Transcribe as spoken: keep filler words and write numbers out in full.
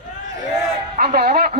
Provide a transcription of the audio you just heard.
আমরা অবাক।